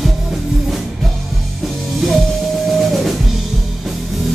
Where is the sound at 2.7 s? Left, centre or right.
Centre.